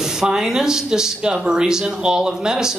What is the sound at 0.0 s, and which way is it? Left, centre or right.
Speech, centre.